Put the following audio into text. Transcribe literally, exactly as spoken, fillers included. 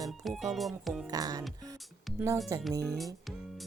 ผู้เข้าร่วมโครงการ นอกจากนี้